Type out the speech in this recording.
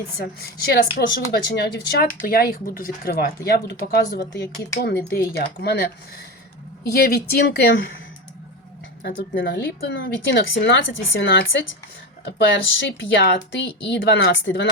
Ще раз прошу вибачення у дівчат, то я їх буду відкривати. Я буду показувати, які тон, де і як. У мене є відтінки, а тут не наліплено. Відтінок 17, 18, перший, п'ятий і 12.